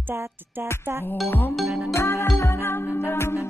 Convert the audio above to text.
Da da da da.